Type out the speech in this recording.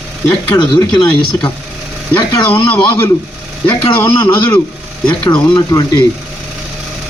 ఎక్కడ దొరికినా ఇసుక, ఎక్కడ ఉన్న వాగులు, ఎక్కడ ఉన్న నదులు, ఎక్కడ ఉన్నటువంటి.